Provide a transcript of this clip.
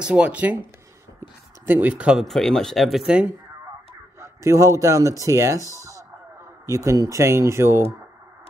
Thanks for watching. I think we've covered pretty much everything. If you hold down the TS, you can change your